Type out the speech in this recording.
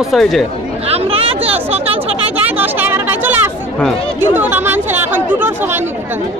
সমস্যা হয়েছে? আমরা যে সকাল 6টায় যাই, 10টা 11টায় চলে আসি, কিন্তু ওটা মানছে না। এখন 2টোর সময় নিতে।